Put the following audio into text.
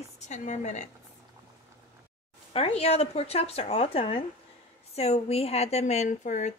Least 10 more minutes. All right, y'all, the pork chops are all done. So we had them in for